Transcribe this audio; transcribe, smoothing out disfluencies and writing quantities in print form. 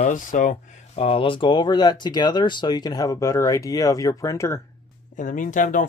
So let's go over that together so you can have a better idea of your printer. In the meantime, don't